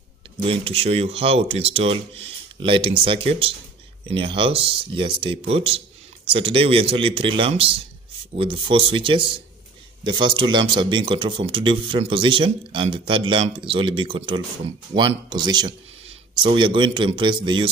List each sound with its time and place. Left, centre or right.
0.5 s speech: right